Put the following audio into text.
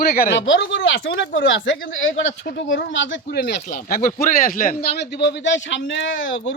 না, বড় গরু আছে, অনেক গরু আছে, কিন্তু এই কটা ছোট গরুর মাঝে কুড়ে নিয়ে আসলাম। একবার কুড়ে নিয়ে আসলেন। কম দামে দিব বিদায় সামনে গরু।